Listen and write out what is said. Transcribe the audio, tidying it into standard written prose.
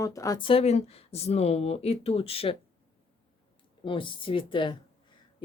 От, а це він знову. І тут ще ось цвіте.